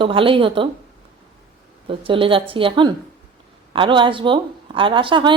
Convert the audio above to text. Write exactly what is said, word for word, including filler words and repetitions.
তো ভালোই হতো। তো চলে যাচ্ছি এখন, আরও আসবো, আর আসা হয়।